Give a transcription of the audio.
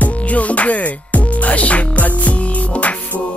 Yóò bẹ̀rẹ̀. Àṣẹ pàtí wọn fọ́.